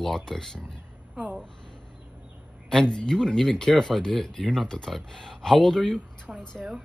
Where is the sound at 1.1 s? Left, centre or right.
Right.